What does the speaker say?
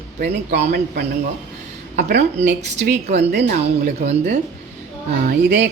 பண்ணி காமெண்ட் பண்ணுங்க. அப்புறம் நெக்ஸ்ட் வீக் வந்து நான் உங்களுக்கு வந்து இதே.